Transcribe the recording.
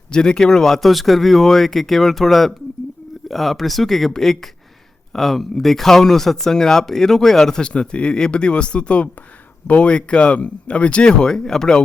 જેને કેવળ વાતો જ કરવી હોય કે કેવળ થોડા આપણે શું કે એક દેખાવનો સત્સંગ આપ, એનો કોઈ અર્થ જ નથી. એ બધી વસ્તુ તો બહુ એક, હવે જે હોય આપણે.